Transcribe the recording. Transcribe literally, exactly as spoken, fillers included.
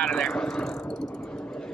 Out of there.